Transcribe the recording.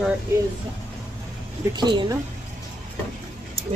Here is the cane.